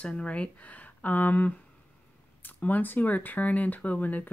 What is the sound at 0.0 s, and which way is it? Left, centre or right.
Speech, left.